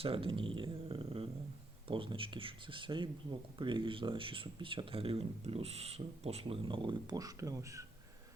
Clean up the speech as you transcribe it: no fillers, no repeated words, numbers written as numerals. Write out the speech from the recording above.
Всередині є позначки, що це срібло. Купив я їх за 650 гривень плюс послуги Нової пошти. Ось.